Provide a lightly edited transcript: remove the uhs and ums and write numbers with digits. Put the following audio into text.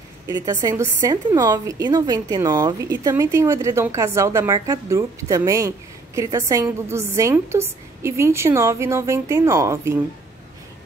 Ele tá saindo R$ 109,99. E também tem o edredom casal da marca Drup também, que ele tá saindo R$ 229,99.